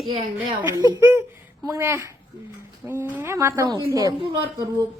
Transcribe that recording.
แกงแล้วบัดนี้ มึงเนี่ย แม่มาตรงเทพ ผงชูรสกระดูก